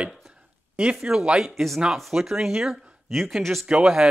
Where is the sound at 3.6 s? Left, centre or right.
Centre.